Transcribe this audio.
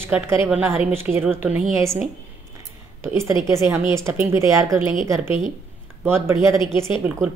Cut करें, वरना हरी मिर्च की ज़रूरत तो नहीं है इसमें। तो इस तरीके से हम ये स्टफिंग भी तैयार कर लेंगे घर पे ही, बहुत बढ़िया तरीके से, बिल्कुल।